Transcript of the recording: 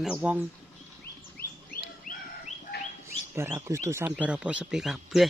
Nek wong bar Agustusan bar apa sepi kabeh.